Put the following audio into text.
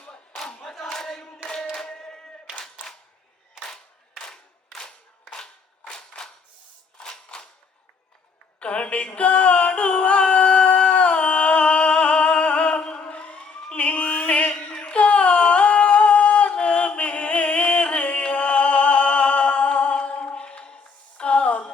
അമ്മ ചാരയുണ്ടേ. കണി കാണുവാൻ നിന്നെ കാലമേറെയാ.